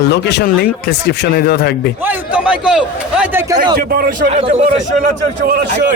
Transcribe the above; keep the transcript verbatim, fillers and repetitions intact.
Location link ডেসক্রিপশনে দেওয়া থাকবে। ওই উত্তম ভাই কো, ওই দেখে দাও। এই যে বড় শোল আছে, বড় শোল আছে, বড় শোল।